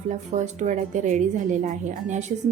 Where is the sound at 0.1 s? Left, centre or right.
Right.